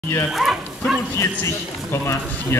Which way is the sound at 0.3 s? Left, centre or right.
Centre.